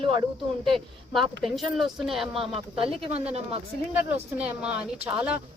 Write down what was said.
అడుగుతూ ఉంటే మాకు పెన్షన్లు వస్తున్నాయమ్మా, మాకు తల్లికి వందనం, మాకు సిలిండర్లు వస్తున్నాయమ్మా అని చాలా.